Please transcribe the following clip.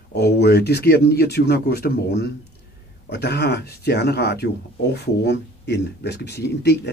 Og det sker den 29. august om morgenen. Og der har Stjerneradio og Forum en, hvad skal vi sige, en del af